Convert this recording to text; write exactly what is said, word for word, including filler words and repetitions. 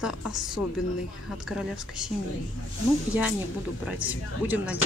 Особенный от королевской семьи. Ну, я не буду брать. Будем надеяться.